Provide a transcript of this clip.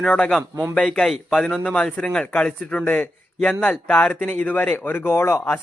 ഇതിനോടകം മുംബൈക്കായി 11 മത്സരങ്ങൾ കളിച്ചിട്ടുണ്ട്. എന്നാൽ താരത്തിന് ഇതുവരെ ഒരു ഗോളോ.